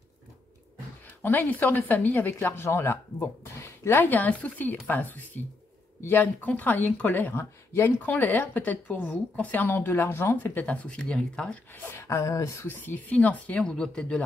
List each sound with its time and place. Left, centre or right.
1.2 s a woman's voice: left
11.8 s speech: left
12.6 s speech: left